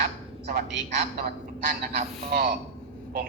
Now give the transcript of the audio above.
สวัสดีครับ สวัสดีทุกท่านนะครับ ก็ผม